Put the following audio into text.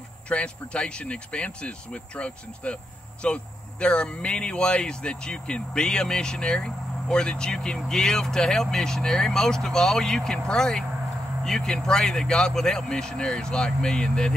Transportation expenses with trucks and stuff. So there are many ways that you can be a missionary or that you can give to help missionary. Most of all, you can pray. You can pray that God would help missionaries like me and that